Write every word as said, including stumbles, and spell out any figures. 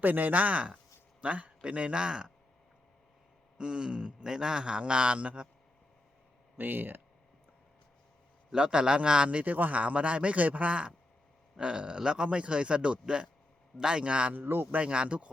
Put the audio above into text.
เป็นในหน้า นะ เป็นในหน้า อืม ในหน้าหางานนะครับ นี่ แล้วแต่ละงานนี้ที่เขาหามาได้ไม่เคยพลาด เออ แล้วก็ไม่เคยสะดุดด้วย ได้งานลูกได้งานทุกคน